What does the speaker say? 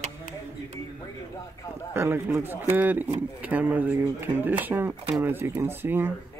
That looks good. Camera's in good condition, and as you can see,